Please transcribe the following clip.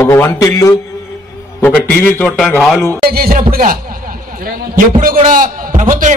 ఒక వంటిల్లు, ఒక టీవీ చూడటానికి హాలు. చేసినప్పుడుగా ఎప్పుడు కూడా ప్రభుత్వం.